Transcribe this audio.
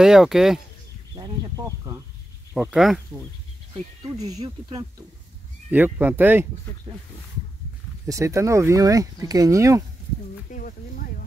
Aí é o quê? Laranja pocã. Pocã? Foi. Foi tudo de Gil que plantou. Eu que plantei? Você que plantou. Esse aí tá novinho, hein? Pequenininho. Tem outro ali maior.